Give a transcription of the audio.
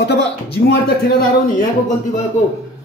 अथवा जिम्मेवार त ठेकेदार हो नि, यहाँको गल्ती भएको।